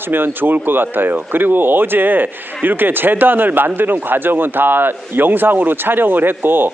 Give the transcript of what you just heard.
하시면 좋을 것 같아요. 그리고 어제 이렇게 제단을 만드는 과정은 다 영상으로 촬영을 했고.